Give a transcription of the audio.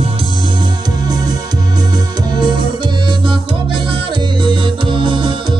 Por debajo de la arena.